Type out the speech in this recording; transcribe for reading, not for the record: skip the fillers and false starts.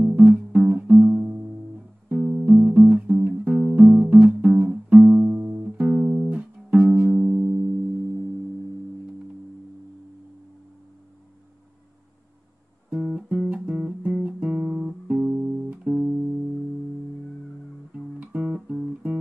(no speech)